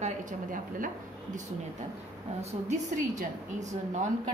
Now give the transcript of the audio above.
याच्यामध्ये आपल्याला दिसून येतात. So this region is non.